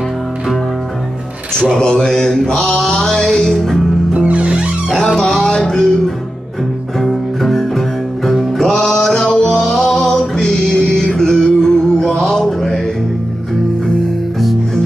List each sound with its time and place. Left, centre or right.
1.8 s mantra: centre
4.1 s music: right
4.9 s music: centre